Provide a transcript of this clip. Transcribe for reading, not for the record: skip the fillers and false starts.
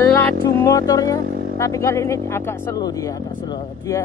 Laju motornya, tapi kali ini agak slow dia, agak slow. Dia.